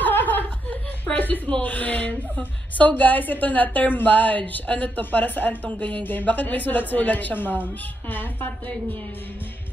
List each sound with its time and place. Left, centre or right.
0.0 s chuckle: left
1.1 s a sound: left
1.6 s a woman's voice: left